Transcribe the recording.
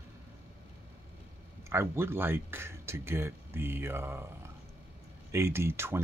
I would like to get the AD20.